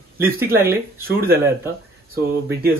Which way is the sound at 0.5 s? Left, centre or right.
Centre.